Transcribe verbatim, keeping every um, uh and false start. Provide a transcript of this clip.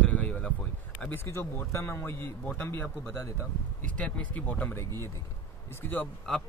रहेगा ये वाला फॉइल। अब इसकी जो बॉटम है वो ये बॉटम भी आपको बता देता हूँ, इस टाइप में इसकी बॉटम रहेगी। ये देखिए इसकी जो अब आप।